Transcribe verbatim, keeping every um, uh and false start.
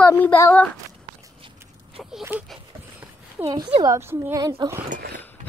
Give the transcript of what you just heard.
Love me, Bella. Yeah, he loves me, I know.